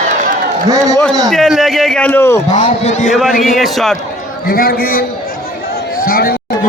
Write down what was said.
পোস্টে লেগে গেল। এভারগ্রিন এর শট। এভারগ্রিন।